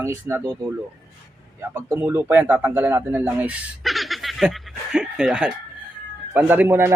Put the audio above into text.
Langis na tutulo. Kaya pag tumulo pa yan, tatanggalan natin ng langis. Ayan. Pandarin muna.